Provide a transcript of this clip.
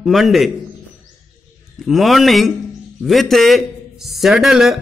Monday morning with a saddle.